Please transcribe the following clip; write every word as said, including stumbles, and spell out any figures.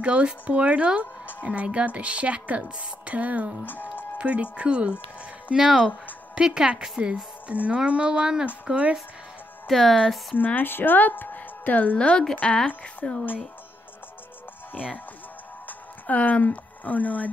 Ghost portal, and I got the shackled stone. Pretty cool. Now, pickaxes. The normal one, of course. The smash up. The lug axe. Oh, wait. Yeah. Um, oh no, I